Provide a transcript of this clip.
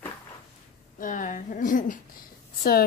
So.